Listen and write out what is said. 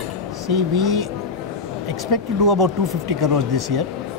See, we expect to do about 250 crores this year.